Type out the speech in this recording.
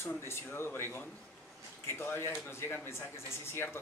De Ciudad Obregón, que todavía nos llegan mensajes de sí es cierto.